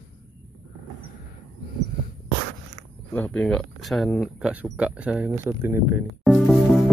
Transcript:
Tapi saya nggak suka saya ngesut ini Benny.